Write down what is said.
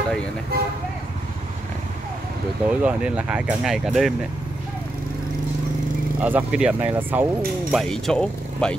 Đây này. Buổi tối rồi nên là hái cả ngày cả đêm đấy. Ở dọc cái điểm này là 6 7 chỗ, 7.